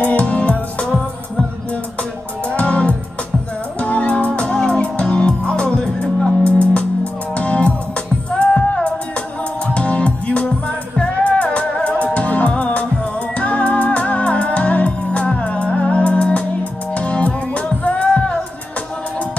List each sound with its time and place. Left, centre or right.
0.0 s music: left
2.4 s music: left